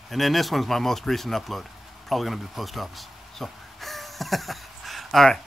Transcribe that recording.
And then this one's my most recent upload. Probably going to be the post office. So, all right.